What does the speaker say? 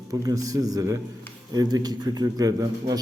Bugün sizlere evdeki kötülüklerden